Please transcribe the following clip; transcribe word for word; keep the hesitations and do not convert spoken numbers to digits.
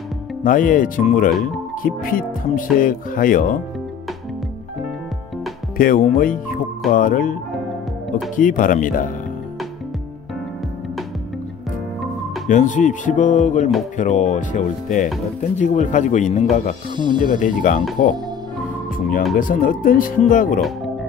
나의 직무를 깊이 탐색하여 배움의 효과를 얻기 바랍니다. 연수입 십억을 목표로 세울 때 어떤 직업을 가지고 있는가가 큰 문제가 되지가 않고, 중요한 것은 어떤 생각으로